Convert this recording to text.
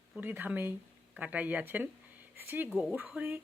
পুরীধামেই কাটাইয়াছেন। Shri Gaurhari.